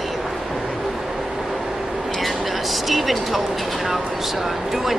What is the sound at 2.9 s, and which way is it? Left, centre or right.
Speech, centre.